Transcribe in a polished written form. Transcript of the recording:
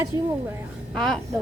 Aqjeq mawf-a.